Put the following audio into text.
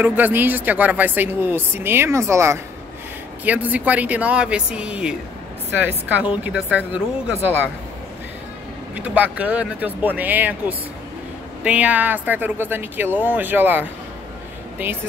Tartarugas Ninjas, que agora vai sair nos cinemas, ó lá. 549 esse carrão aqui das tartarugas, ó lá. Muito bacana, tem os bonecos. Tem as tartarugas da Nickelodeon, ó lá. Tem esses